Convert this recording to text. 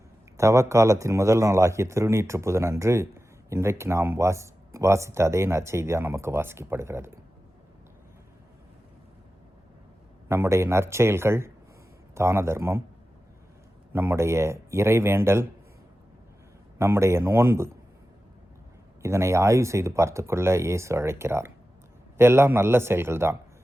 தவக்காலத்தின் முதல் நாளாகிய திருநீற்று புதனன்று இன்றைக்கு நாம் வாசித்த அதே நற்செய்தி தான் நமக்கு வாசிக்கப்படுகிறது. நம்முடைய நற்செயல்கள், தான தர்மம், நம்முடைய இறைவேண்டல், நம்முடைய நோன்பு, இதனை ஆய்வு செய்து பார்த்துக்கொள்ள இயேசு அழைக்கிறார். இதெல்லாம் நல்ல செயல்கள் தான்.